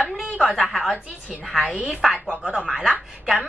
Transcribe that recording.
咁呢個就係我之前喺法國嗰度買啦。咁。